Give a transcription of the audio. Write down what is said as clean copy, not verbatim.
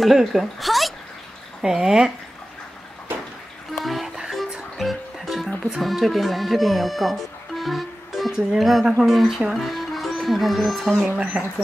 乐哥，哎，他很聪明，他知道不从这边来，这边有狗，他直接绕到后面去了。看看这个聪明的孩子。